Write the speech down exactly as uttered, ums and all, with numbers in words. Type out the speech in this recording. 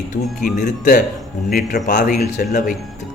தூக்கி நிறுத்த முன்னேற்ற பாதையில் செல்ல வைத்து.